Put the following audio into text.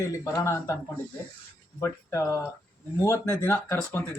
ಇಲ್ಲಿಗೆ ಬರೋಣ ಅಂತ ಅಂದ್ಕೊಂಡಿದ್ವಿ. ಬಟ್ 30ನೇ ದಿನ ಕರೆಸ್ಕೊತಿದ್ವಿ.